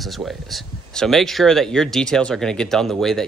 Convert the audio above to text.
Way is. So make sure that your details are going to get done the way that